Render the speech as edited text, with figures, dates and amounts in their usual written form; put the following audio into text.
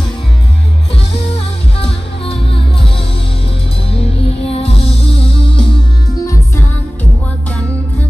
คนอีหยังมาสร้างตัวกันคัก